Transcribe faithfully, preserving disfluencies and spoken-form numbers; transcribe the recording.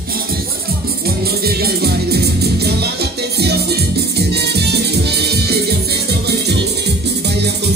Cuando llega al baile, llama la atención. En el escenario, ella se roba el show. Baila con